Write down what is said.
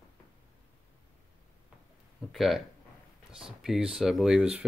Okay, this piece I believe is